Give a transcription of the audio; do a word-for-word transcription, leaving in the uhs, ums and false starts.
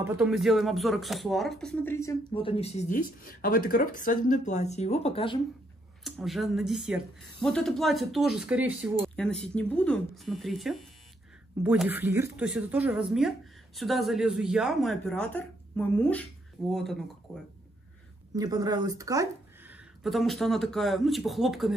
А потом мы сделаем обзор аксессуаров, посмотрите. Вот они все здесь. А в этой коробке свадебное платье. Его покажем уже на десерт. Вот это платье тоже, скорее всего, я носить не буду. Смотрите. Боди-флирт. То есть это тоже размер. Сюда залезу я, мой оператор, мой муж. Вот оно какое. Мне понравилась ткань, потому что она такая, ну, типа хлопковая.